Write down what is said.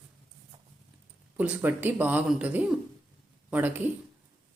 పులుసు పట్టి బాగుంటుంది వడకి.